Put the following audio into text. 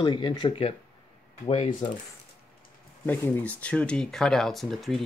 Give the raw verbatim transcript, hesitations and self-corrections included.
Really intricate ways of making these two D cutouts into three D.